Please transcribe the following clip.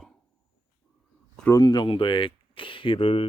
그런 정도의 키를.